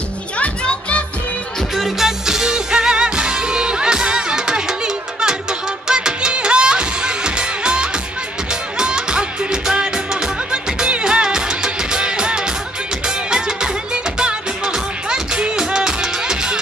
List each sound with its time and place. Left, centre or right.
0.4 s music: left
1.8 s music: centre